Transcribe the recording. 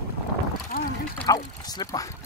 Au, slip mig.